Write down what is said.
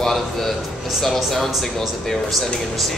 A lot of the subtle sound signals that they were sending and receiving.